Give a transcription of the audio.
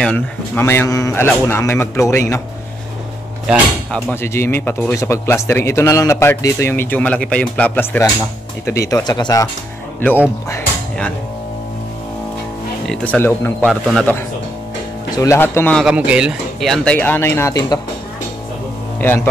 Ngayon, mamayang alauna may mag-flooring, no? Yan, habang si Jimmy patuloy sa pagplastering. Ito na lang na part dito yung medyo malaki pa yung plaplasteran, no? Ito dito at saka sa loob. Yan. Dito sa loob ng kwarto na to. So lahat ng mga kamukil, iantay-anay natin to. Yan.